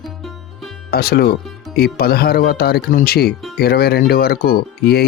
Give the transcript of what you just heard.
అసలు ఈ 16వ తారీఖు నుంచి 22 వరకు ఏ